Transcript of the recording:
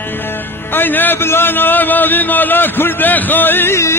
Ayne bila nava vî mala Kurdê xayîn.